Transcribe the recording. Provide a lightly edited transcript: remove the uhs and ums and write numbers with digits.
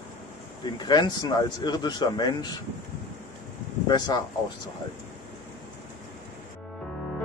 Den Grenzen als irdischer Mensch besser auszuhalten.